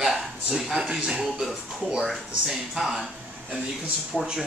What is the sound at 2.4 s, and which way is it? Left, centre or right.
Speech, centre.